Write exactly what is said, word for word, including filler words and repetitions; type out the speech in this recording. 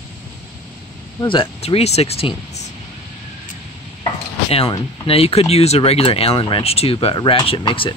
What is that? three sixteenths Allen. Now you could use a regular Allen wrench too, but a ratchet makes it